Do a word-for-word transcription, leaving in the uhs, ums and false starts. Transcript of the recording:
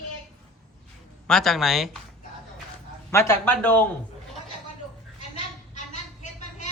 มาจากไหน มาจากบ้านดง อันนั้นอันนั้นเพชรบ้านแพ